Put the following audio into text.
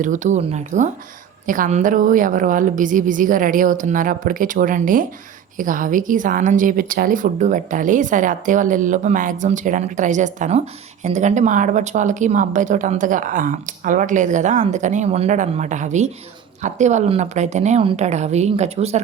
తిరుగుతూ ఉన్నాడు. ఇక అందరూ ఎవరు వాళ్ళు బిజీ బిజీగా రెడీ అవుతున్నారు. అప్పటికే చూడండి, ఇక హవికి స్నానం చేయించాలి, ఫుడ్ పెట్టాలి. సరే అత్తయ్య వాళ్ళు వెళ్ళేలోపు మ్యాక్సిమం చేయడానికి ట్రై చేస్తాను. ఎందుకంటే మా ఆడపడుచు వాళ్ళకి మా అబ్బాయితో అంతగా అలవాటు లేదు కదా, అందుకని ఉండడు అనమాట హవి. అత్తయ్య వాళ్ళు ఉన్నప్పుడైతేనే ఉంటాడు హవి. ఇంకా చూసారు.